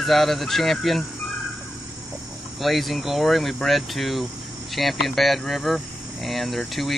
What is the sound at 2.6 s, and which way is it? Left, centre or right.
Speech, centre.